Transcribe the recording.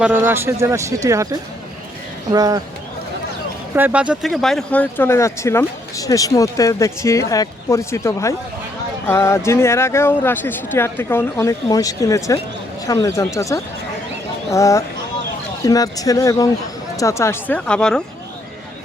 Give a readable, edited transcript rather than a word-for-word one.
আবারও রাজশাহী জেলার সিটি হাটে আমরা প্রায় বাজার থেকে বাইরে হয়ে চলে যাচ্ছিলাম। শেষ মুহূর্তে দেখছি এক পরিচিত ভাই, যিনি এর আগেও রাজশাহী সিটি হাট থেকে অনেক মহিষ কিনেছে। সামনে যান চাচা। তিনার ছেলে এবং চাচা আসছে আবারও।